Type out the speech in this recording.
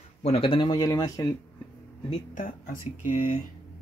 Bueno, acá tenemos ya la imagen lista, así que.